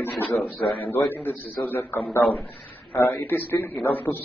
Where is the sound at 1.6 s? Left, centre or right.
Left.